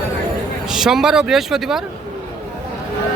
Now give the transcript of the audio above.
সোমবার ও বৃহস্পতিবার।